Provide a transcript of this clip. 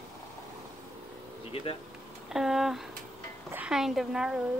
Did you get that? Kind of, not really.